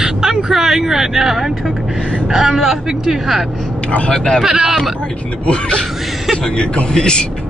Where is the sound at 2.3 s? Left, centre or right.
Centre.